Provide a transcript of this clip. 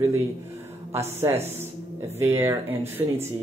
Really assess their infinity.